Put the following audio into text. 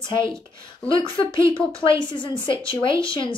Take. Look for people, places and situations.